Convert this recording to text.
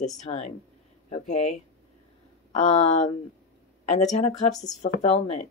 This time, okay? And the Ten of Cups is fulfillment.